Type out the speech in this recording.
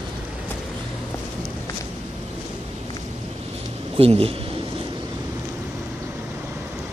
Quindi.